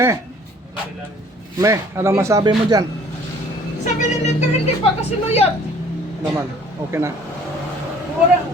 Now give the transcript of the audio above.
Me, anong masabi mo dyan? Sabi nito hindi pa kasi luyat. Ano man, okay na. Wala.